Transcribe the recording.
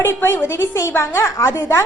போய் உதவி செய்வாங்க. அதுதான்.